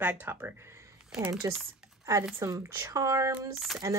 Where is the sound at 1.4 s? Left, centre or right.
Right.